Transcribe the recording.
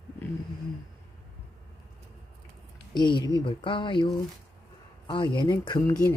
얘 이름이 뭘까요? 아, 얘는 금기네.